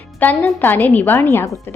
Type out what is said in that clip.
ತನ್ನಂತಾನೆ ನಿವಾರಣೆಯಾಗುತ್ತದೆ.